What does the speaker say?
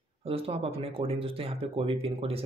और दोस्तों आप अपने अकॉर्डिंग दोस्तों यहाँ पे कोई भी पिन को ले सकते।